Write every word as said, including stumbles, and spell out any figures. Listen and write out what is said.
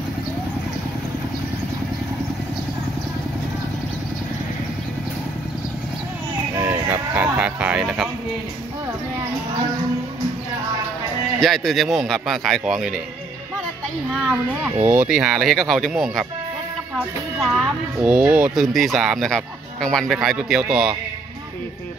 นี่ครับการค้าขายนะครับ เออแม่น ยายตื่นจังโมงครับมาขายของอยู่นี่ มาแต่ตีห้าเลย โอ้ตีหาแล้วเฮ็ดกับเขาวจังโมงครับ เฮ็ดกับข้าวตีสาม โอ้ตื่นตีสามนะครับกลางวันไปขายก๋วยเตี๋ยวต่อ